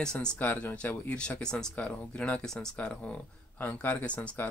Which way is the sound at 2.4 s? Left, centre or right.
Centre.